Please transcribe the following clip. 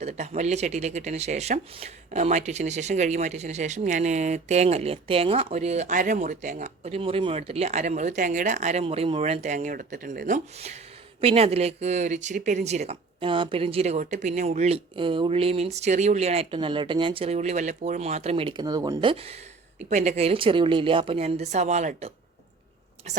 കേട്ടോ. വലിയ ചട്ടിയിലേക്ക് ഇട്ടതിന് ശേഷം മാറ്റി വെച്ചതിന് ശേഷം, കഴുകി മാറ്റി വെച്ചതിന് ശേഷം ഞാൻ തേങ്ങ ഇല്ലേ, തേങ്ങ ഒരു അരമുറി തേങ്ങ, ഒരു മുറി മുഴുവൻ എടുത്തിട്ടില്ല, അരമുറി തേങ്ങയുടെ അരമുറി മുഴുവൻ തേങ്ങ എടുത്തിട്ടുണ്ടായിരുന്നു. പിന്നെ അതിലേക്ക് ഒരു ഇച്ചിരി പെരുംജീരകം ഇട്ട് പിന്നെ ഉള്ളി മീൻസ് ചെറിയ ഉള്ളിയാണ് ഏറ്റവും നല്ലത് കേട്ടോ. ഞാൻ ചെറിയ ഉള്ളി വല്ലപ്പോഴും മാത്രം മേടിക്കുന്നത് കൊണ്ട് ഇപ്പോൾ എന്റെ കയ്യിൽ ചെറിയ ഉള്ളി ഇല്ല. അപ്പോൾ ഞാനിത് സവാള ഇട്ടു.